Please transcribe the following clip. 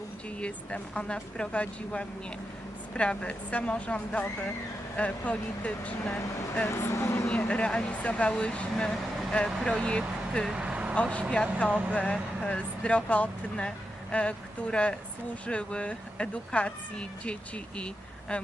Gdzie jestem, ona wprowadziła mnie w sprawy samorządowe, polityczne. Wspólnie realizowałyśmy projekty oświatowe, zdrowotne, które służyły edukacji dzieci i